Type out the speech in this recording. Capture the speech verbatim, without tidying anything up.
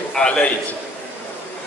Are laid.